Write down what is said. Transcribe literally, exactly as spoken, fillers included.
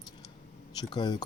Чекаю.